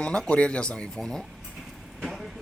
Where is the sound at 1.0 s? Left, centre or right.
Centre.